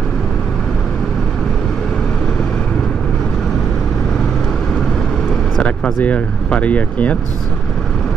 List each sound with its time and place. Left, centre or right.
5.9 s speech: centre